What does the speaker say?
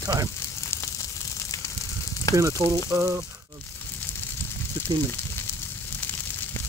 Time. It's been a total of 15 minutes.